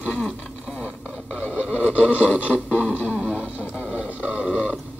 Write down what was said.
Militants and checkpoints in the western province of.